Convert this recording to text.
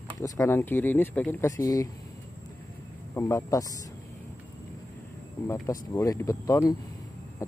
Terus kanan kiri ini sebaiknya dikasih pembatas. Pembatas boleh di beton.